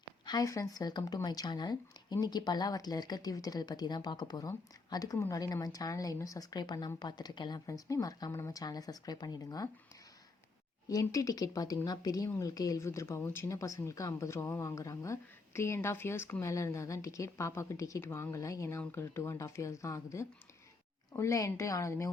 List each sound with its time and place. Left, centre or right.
0.4 s speech: left
7.7 s speech: left
10.8 s speech: left
18.8 s speech: left